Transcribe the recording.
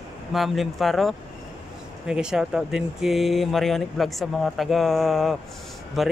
Ma'am Limparo. Mega shoutout din kay Marionic Vlog sa mga taga.